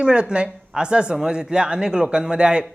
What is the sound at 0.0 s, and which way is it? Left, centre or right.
Speech, right.